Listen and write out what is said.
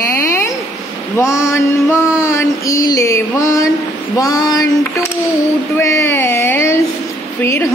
1 1 11, 1 2 12। फिर।